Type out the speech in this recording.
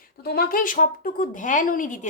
তো তোমাকেই সবটুকু ধ্যান উনি দিতে।